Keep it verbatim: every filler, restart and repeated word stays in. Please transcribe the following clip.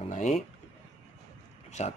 Mengenai.